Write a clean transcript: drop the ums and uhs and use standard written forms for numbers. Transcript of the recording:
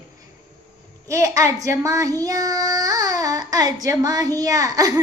ए अज माहिया, अज माहिया।